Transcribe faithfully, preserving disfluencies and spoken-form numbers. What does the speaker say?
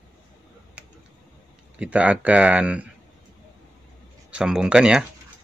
Kita akan sambungkan ya.